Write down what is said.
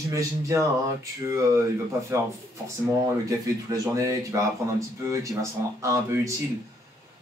J'imagine bien, hein, qu'il va pas faire forcément le café toute la journée, qu'il va apprendre un petit peu, qu'il va se rendre un peu utile.